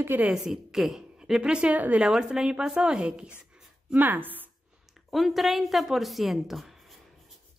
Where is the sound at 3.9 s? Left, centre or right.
Right.